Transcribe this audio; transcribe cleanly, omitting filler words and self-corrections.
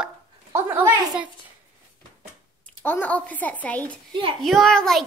On the opposite side, yeah. You are like.